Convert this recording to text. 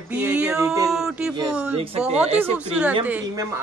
Beautiful, बहुत ही खूबसूरत है। प्रीमियम।